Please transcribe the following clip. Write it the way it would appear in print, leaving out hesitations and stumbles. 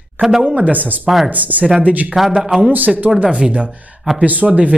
Cada uma dessas partes será dedicada a um setor da vida. A pessoa deverá